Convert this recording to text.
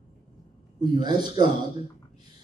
When you ask God.